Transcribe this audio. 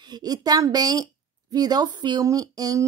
E também virou filme em